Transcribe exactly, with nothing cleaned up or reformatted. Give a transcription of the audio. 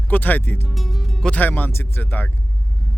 কোথায় তীর, কোথায় মানচিত্রের দাগ?